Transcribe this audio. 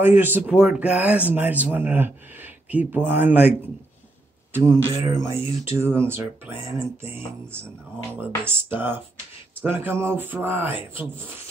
All your support, guys, and I just want to keep on like doing better in my YouTube. I'm gonna start planning things and all of this stuff. It's gonna come out fly.